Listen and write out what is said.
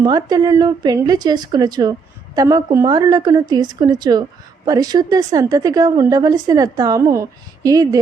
కుమార్తెలను పెండ్లి చేసుకునుచు తమ కుమారులకును తీసుకునుచు పరిశుద్ధ సంతతిగా ఉండవలసిన తాము ఈ.